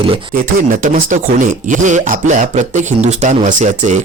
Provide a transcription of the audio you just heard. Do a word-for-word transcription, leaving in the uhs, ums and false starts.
तेथे नतमस्तक होणे हे आपल्या प्रत्येक हिंदुस्थानवासियाचे.